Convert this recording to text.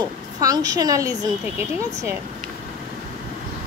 Functionalism থেকে, ঠিক আছে?